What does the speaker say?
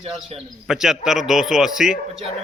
496۔ 75280۔ 95۔